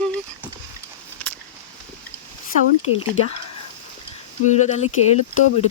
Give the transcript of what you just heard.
Sound ಕೇಳ್ತಿದ್ಯಾ? ವಿಡಿಯೋದಲ್ಲಿ ಕೇಳುತ್ತೋ ಬಿಡುತ್ತೋ.